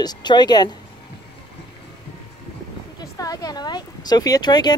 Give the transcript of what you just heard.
Try again. Just start again, alright? Sophia, try again.